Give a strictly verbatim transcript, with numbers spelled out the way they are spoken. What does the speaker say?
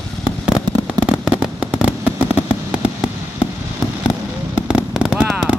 Wow.